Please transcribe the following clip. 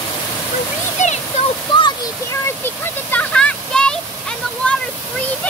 The reason it's so foggy here is because it's a hot day and the water's freezing.